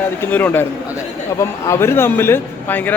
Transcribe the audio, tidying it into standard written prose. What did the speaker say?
ആരാധിക്കുന്നവരും ഉണ്ടായിരുന്നു. അപ്പം അവർ തമ്മിൽ ഭയങ്കര.